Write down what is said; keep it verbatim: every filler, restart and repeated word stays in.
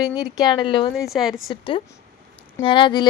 ഒഴിഞ്ഞിരിക്കുകയാണല്ലോ എന്ന് വിചാരിച്ചിട്ട് ഞാനതിൽ.